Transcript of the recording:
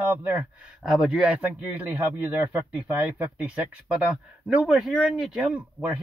Have there. But you, I think, usually have you there 55, 56. But no, we're hearing you, Jim. We're